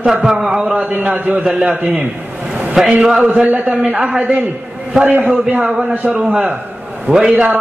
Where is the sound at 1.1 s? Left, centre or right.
Right.